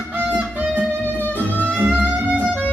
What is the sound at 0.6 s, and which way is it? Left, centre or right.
Music, right.